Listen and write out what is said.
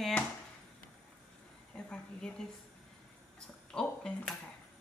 And if I can get this to open, okay.